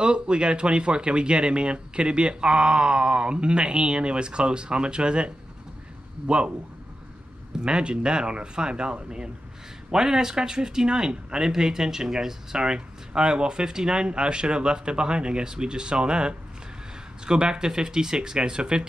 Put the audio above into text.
Oh, we got a 24. Can we get it, man? Could it be? Oh, man, it was close. How much was it? Whoa. Imagine that on a $5, man. Why did I scratch 59? I didn't pay attention, guys. Sorry. All right, well, 59, I should have left it behind, I guess. We just saw that. Let's go back to 56, guys. So 50.